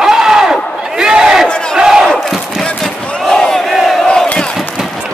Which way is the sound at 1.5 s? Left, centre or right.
Centre.